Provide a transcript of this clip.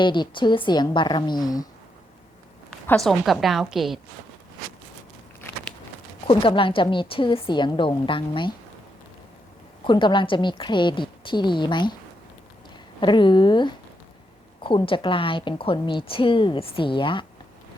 รดิตชื่อเสียงบารมี ผสมกับดาวเกต คุณกำลังจะมีชื่อเสียงโด่งดังไหม คุณกำลังจะมีเครดิตที่ดีไหม หรือคุณจะกลายเป็นคนมีชื่อเสีย